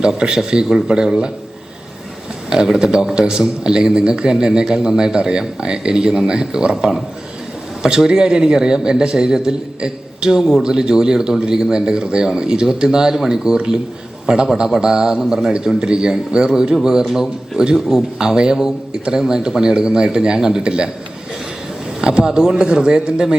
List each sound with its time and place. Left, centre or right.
0.0 s a man's voice: centre
2.5 s a man's voice: centre
7.8 s a man's voice: centre
22.0 s a man's voice: right